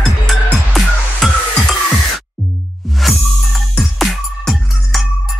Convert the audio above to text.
(no speech)